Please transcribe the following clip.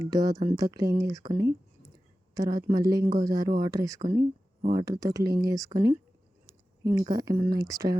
అదంతా క్లీన్ చేసుకుని తర్వాత మళ్ళీ ఇంకోసారి వాటర్ వేసుకొని వాటర్తో క్లీన్ చేసుకొని ఇంకా ఏమన్నా ఎక్స్ట్రా.